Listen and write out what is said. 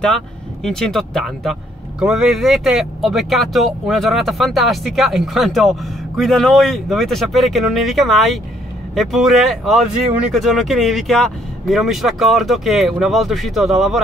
In 180. Come vedete ho beccato una giornata fantastica, in quanto qui da noi dovete sapere che non nevica mai, eppure oggi, unico giorno che nevica, mi ero messo d'accordo che una volta uscito da lavorare.